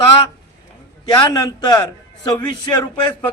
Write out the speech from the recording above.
त्यानंतर 2600 रुपये.